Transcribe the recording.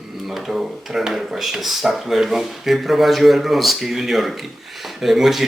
No to trener właśnie z Startu Elbląg, który prowadził elbląskie juniorki. Młodzi.